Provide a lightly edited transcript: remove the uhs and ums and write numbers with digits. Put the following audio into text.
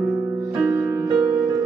(no speech)